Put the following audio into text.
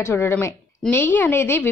చూడడమే. నెయ్యి అనేది.